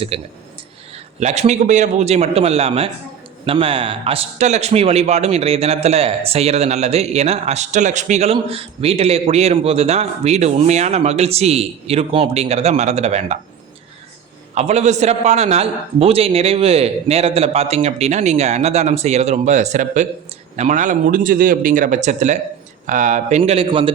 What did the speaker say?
வச்சுக்கோங்க. லக்ஷ்மி குபேர பூஜை மட்டுமல்லாமல் நம்ம அஷ்டலக்ஷ்மி வழிபாடும் இன்றைய தினத்தில் செய்கிறது நல்லது. ஏன்னா அஷ்டலக்ஷ்மிகளும் வீட்டிலே குடியேறும் போது தான் வீடு உண்மையான மகிழ்ச்சி இருக்கும் அப்படிங்கிறத மறந்துட வேண்டாம். அவ்வளவு சிறப்பான நாள். பூஜை நிறைவு நேரத்தில் பார்த்தீங்க அப்படின்னா நீங்கள் அன்னதானம் செய்கிறது ரொம்ப சிறப்பு. நம்மளால் முடிஞ்சுது அப்படிங்கிற பட்சத்தில் பெண்களுக்கு வந்து.